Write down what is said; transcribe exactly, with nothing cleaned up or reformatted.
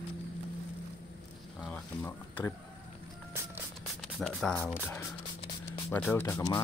Salah kena trip. Nggak tahu dah. Padahal udah kemana.